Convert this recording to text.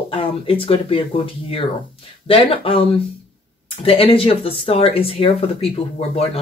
It's going to be a good year. Then the energy of the star is here for the people who were born on